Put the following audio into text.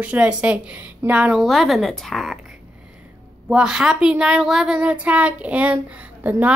Should I say 9/11 attack? Well, happy 9/11 attack and the